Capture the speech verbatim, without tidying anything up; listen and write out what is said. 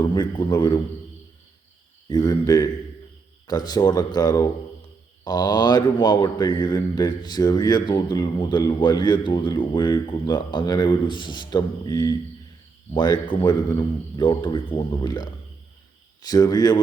നിർമ്മിക്കുന്നവരും ഇതിൻ്റെ കച്ചവടക്കാരോ ആരുമാവട്ടെ, ഇതിൻ്റെ ചെറിയ തോതിൽ മുതൽ വലിയ തോതിൽ ഉപയോഗിക്കുന്ന അങ്ങനെ ഒരു സിസ്റ്റം ഈ മയക്കുമരുന്നിനും ലോട്ടറിക്കുമൊന്നുമില്ല. ചെറിയ.